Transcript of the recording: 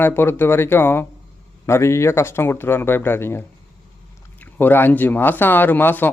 பொறுத்த வரைக்கும் நிறைய கஷ்டம் கொடுத்துருவாருன்னு பயப்படாதீங்க. ஒரு 5 மாதம் 6 மாதம்.